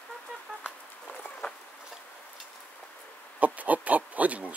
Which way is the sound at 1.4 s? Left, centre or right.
Left.